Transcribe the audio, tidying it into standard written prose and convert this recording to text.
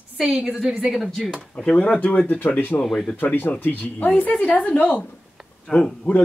Saying it's the 22nd of June. Okay, we're gonna do it the traditional way, the traditional TGE. Oh, he says he doesn't know. Who? Who does?